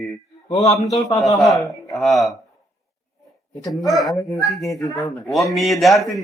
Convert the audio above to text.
ও, আপনি তো চাচা হয়। হ্যাঁ। এটা মেয়ে ভালো জিনিসই দিয়ে দিতে না। ও মেয়ে দেওয়ার।